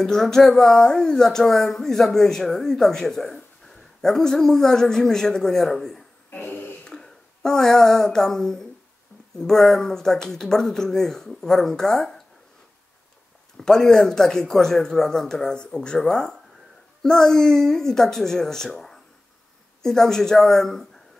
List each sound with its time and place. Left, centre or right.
0.0 s speech: centre
6.3 s a sound: left
6.8 s speech: centre
13.6 s speech: centre
19.8 s speech: centre